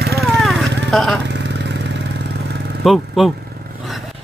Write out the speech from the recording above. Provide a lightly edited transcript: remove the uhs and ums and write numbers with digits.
Wow, wow.